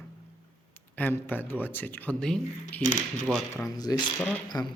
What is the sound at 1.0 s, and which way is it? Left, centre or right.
Speech, left.